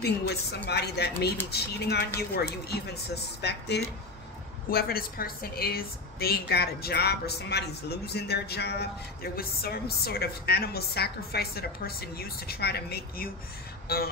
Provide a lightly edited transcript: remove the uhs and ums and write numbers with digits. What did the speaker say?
With somebody that may be cheating on you or you even suspect it. Whoever this person is, they ain't got a job, or somebody's losing their job. There was some sort of animal sacrifice that a person used to try to make you